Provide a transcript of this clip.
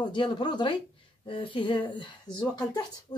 ديال ال broderie، فيه الزواقه لتحت.